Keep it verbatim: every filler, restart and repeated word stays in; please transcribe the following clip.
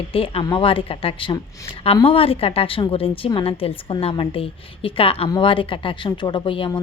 అంటే అమ్మవారి కటాక్షం. అమ్మవారి కటాక్షం గురించి మనం తెలుసుకుందామండి. ఇక అమ్మవారి కటాక్షం చూడబోయే ముందు.